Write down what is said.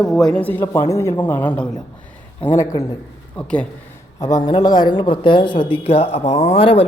പോകുക, അതിനനുസരിച്ചുള്ള പണിയൊന്നും ചിലപ്പം കാണാനുണ്ടാവില്ല. അങ്ങനെയൊക്കെ ഉണ്ട്. ഓക്കെ, അപ്പോൾ അങ്ങനെയുള്ള കാര്യങ്ങൾ പ്രത്യേകം ശ്രദ്ധിക്കുക. അപാര.